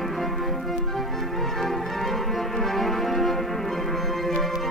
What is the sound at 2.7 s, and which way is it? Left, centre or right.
Music, centre.